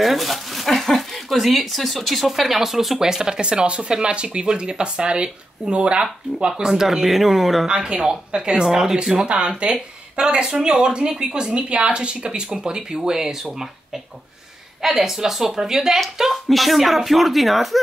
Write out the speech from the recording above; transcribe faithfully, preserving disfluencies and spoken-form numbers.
Così ci soffermiamo solo su questa, perché sennò soffermarci qui vuol dire passare un'ora qua così. Andar bene un'ora. Anche no, perché le scatole No, di più. Sono tante. Però adesso il mio ordine qui così mi piace, ci capisco un po' di più e insomma, ecco. E adesso là sopra vi ho detto. Mi sembra più qua. Ordinata.